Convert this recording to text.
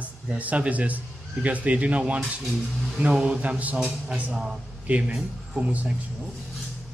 The services because they do not want to know themselves as a gay man, homosexual.